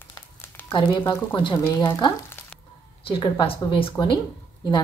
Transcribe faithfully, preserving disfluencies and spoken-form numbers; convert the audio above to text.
కరివేపాకు కొంచెం వేగాక చిటికెడు పసుపు వేసుకొని ఇది.